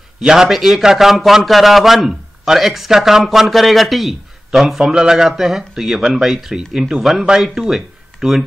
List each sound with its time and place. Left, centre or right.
0.2 s a man's voice: centre